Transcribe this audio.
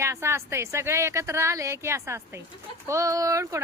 असं असतंय, सगळे एकत्र आले की असं असतंय. कोण कोण.